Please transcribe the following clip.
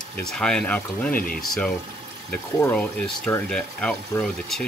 is high in alkalinity, so the coral is starting to outgrow the